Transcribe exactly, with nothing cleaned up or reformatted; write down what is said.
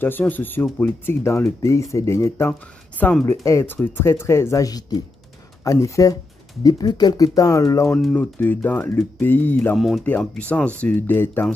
Situation sociopolitique dans le pays ces derniers temps semble être très très agitée. En effet, depuis quelque temps, l'on note dans le pays la montée en puissance des tensions.